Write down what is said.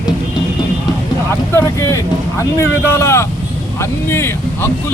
అందరికీ అన్ని విధాల అన్ని హక్కులు.